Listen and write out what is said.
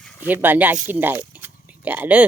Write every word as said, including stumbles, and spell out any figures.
เห็ดบ้านยายกินได้ จ้าเด้อ